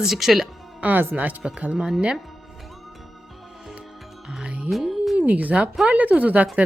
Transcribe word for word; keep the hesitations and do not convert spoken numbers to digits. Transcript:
Azıcık şöyle ağzını aç bakalım annem. Ay ne güzel parladı dudakları.